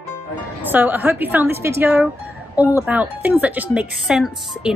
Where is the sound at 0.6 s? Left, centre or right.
Centre.